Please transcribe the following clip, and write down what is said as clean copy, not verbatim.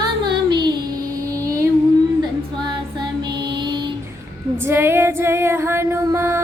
நாமமே உந்தன் சுவாசமே. ஜெய ஜெய ஹனுமான்.